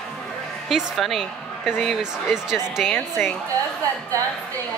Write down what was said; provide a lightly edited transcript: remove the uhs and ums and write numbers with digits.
He's funny because he is just dancing. He does that dance thing.